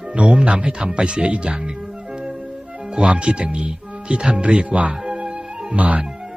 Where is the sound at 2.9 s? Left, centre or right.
Right.